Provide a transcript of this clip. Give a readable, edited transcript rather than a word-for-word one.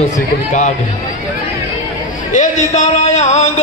શ્રી કવિ કાગ. એ જી તારા આંગ.